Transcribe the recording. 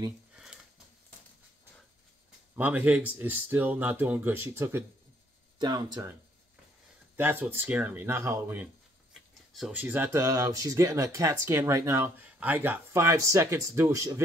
Mama Higgs is still not doing good. She took a downturn. That's what's scaring me, not Halloween. So she's getting a CAT scan right now. I got 5 seconds to do a